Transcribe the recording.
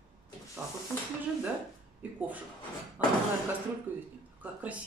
Так вот пусть лежит, да? И ковшик. Надо, наверное, кастрюльку здесь нет. Как красиво.